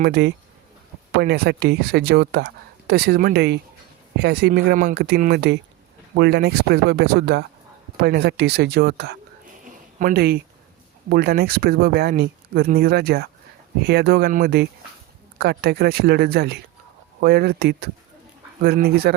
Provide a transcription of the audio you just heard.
मध्ये पळण्यासाठी सज्ज होता. तसेच मंडळी, ह्या सेमी क्रमांक 3मध्ये बुलढाणा एक्सप्रेस बब्यासुद्धा पळण्यासाठी सज्ज होता. मंडळी, बुलढाणा एक्सप्रेस बब्या आणि घरनिकी राजा ह्या दोघांमध्ये काटाकीर अशी लढत झाली व या लढतीत घरनिकीचा.